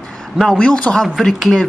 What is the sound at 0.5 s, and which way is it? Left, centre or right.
Speech, centre.